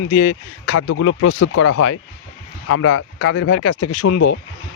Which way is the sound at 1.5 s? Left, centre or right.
Left.